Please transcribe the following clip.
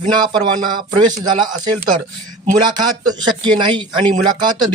विनापरवाना प्रवेश झाला असेल तर मुलाखत शक्य नाही आणि मुलाखत.